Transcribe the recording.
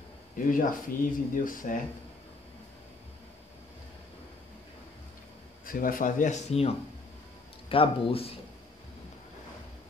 Eu já fiz e deu certo. Você vai fazer assim, ó. Acabou-se.